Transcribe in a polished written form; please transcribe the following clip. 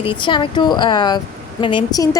দিচ্ছি। আমি একটু মানে চিন্তা।